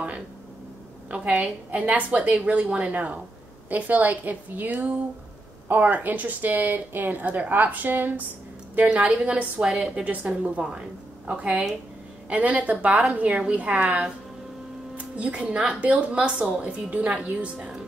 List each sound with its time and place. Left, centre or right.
1.1 s speech: centre